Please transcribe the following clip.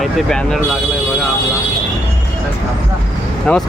इथे बॅनर लागलाय बघा आपला. नमस्कार.